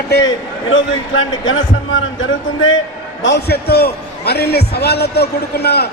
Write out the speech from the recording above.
ఈరోజు ఇట్లాంటి ఘన సన్మానం జరుగుతుంది. భవిష్యత్తు మరిన్ని సవాళ్లతో కూడుకున్న.